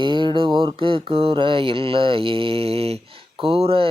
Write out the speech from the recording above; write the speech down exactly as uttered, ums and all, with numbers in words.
தேடுவோர்க்கு குறையில்லையே. கூற.